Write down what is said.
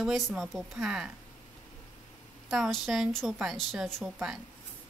为什么不怕？道声出版社出版。